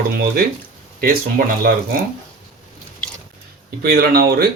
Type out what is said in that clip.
போடும்போது டேஸ்ட் ரொம்ப நல்லாயிருக்கும். இப்போ இதில் நான் ஒரு